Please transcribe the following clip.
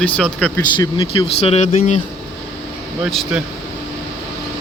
Десятка підшипників всередині. Бачите.